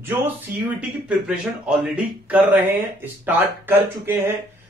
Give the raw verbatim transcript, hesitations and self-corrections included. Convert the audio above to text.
जो सीयूईटी की preparation already कर रहे हैं, स्टार्ट कर चुके हैं।